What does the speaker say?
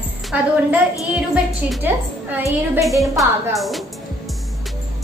അതുകൊണ്ട് ഈ ഒരു ബെഡ്ഷീറ്റ് ഈ ഒരു ബെഡിന് പാകാവും.